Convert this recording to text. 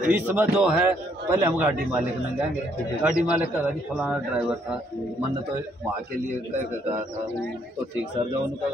इसमें जो है पहले हम गाड़ी मालिक ने कहेंगे, गाड़ी मालिक का जी फलाना ड्राइवर था, मैंने तो वहाँ के लिए कह के कहा था, तो ठीक सर जो उनका।